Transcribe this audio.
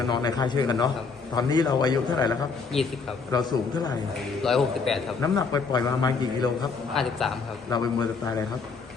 น้องในค่ายช่วยกันเนาะ ครับ ตอนนี้เราอายุเท่าไหร่แล้วครับ 20ครับ เราสูงเท่าไหร่ 168ครับ น้ำหนักปล่อยๆมาประมาณกี่กิโลครับ 53ครับ เราเป็นมวยสไตล์อะไรครับ